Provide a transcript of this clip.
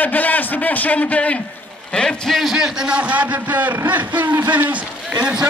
De laatste bocht zometeen. Heeft geen zicht en dan gaat het richting de finish. In het.